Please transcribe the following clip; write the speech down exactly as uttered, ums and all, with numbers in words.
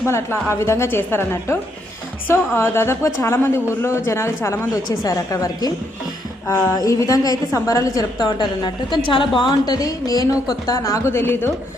అట్లా ఆ విధంగా చేస్తారు అన్నట్టు. సో దాదాపుగా చాలామంది ఊర్లో జనాలు చాలామంది వచ్చేసారు అక్కడ వరకు. ఈ విధంగా అయితే సంబరాలు జరుపుతూ ఉంటారు అన్నట్టు. కానీ చాలా బాగుంటుంది. నేను కొత్త, నాకు తెలీదు.